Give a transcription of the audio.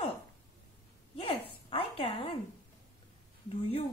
Yes, I can. Do you